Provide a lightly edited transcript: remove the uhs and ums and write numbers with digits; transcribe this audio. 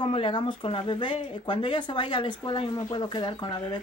Cómo le hagamos con la bebé. Cuando ella se vaya a la escuela, yo me puedo quedar con la bebé.